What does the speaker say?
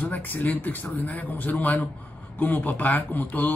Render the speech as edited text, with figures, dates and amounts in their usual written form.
Excelente, extraordinaria como ser humano, como papá, como todo.